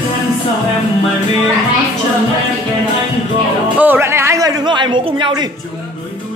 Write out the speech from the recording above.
Đoạn này hai người đứng ngoài múa cùng nhau đi.